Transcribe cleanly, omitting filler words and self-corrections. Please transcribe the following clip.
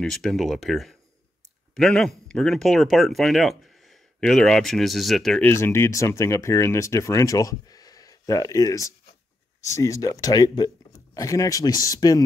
New spindle up here. But I don't know. We're going to pull her apart and find out. The other option is that there is indeed something up here in this differential that is seized up tight, but I can actually spin.